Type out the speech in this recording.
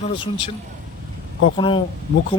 আপনারা শুনছেন, কখনো মুখ্য।